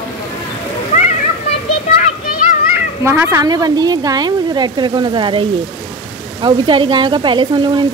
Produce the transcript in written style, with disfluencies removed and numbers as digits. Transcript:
वहाँ सामने बंधी है गायें, वो जो रेड कलर को नज़र आ रही है। और बेचारी गायों का पहले से उन लोगों ने।